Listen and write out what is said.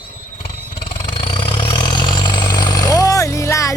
โอ้ย ลีลา